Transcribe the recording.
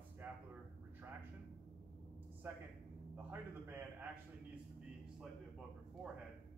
Scapular retraction. Second, the height of the band actually needs to be slightly above your forehead.